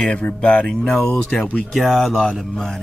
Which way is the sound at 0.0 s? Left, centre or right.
Left.